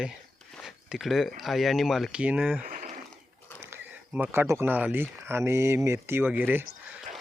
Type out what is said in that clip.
तिकडं आई आणि मालकीन मक्का टोकणार आली आणि मेथी वगैरे.